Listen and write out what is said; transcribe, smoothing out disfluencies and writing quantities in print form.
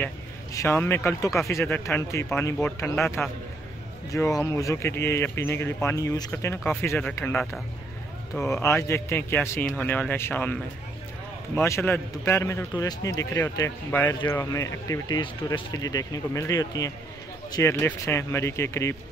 शाम में कल तो काफ़ी ज़्यादा ठंड थी, पानी बहुत ठंडा था। जो हम वज़ू के लिए या पीने के लिए पानी यूज़ करते हैं ना, काफ़ी ज़्यादा ठंडा था। तो आज देखते हैं क्या सीन होने वाला है शाम में। तो माशाल्लाह दोपहर में तो टूरिस्ट नहीं दिख रहे होते, बाहर जो हमें एक्टिविटीज़ टूरिस्ट के लिए देखने को मिल रही होती हैं। चेयर लिफ्ट्स हैं मरी के करीब।